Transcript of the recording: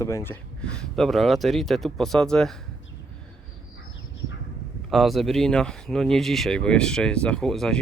Będzie. Dobra, lateritę tu posadzę. A zebrina, no nie dzisiaj, bo jeszcze jest za